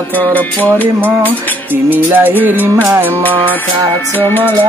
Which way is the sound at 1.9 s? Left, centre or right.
Right.